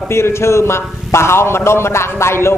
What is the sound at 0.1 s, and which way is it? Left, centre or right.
A man's voice, left.